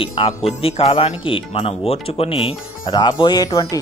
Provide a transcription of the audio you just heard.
ఆ కొద్ది కాలానికి మనం ఓర్చుకొని రాబోయేటువంటి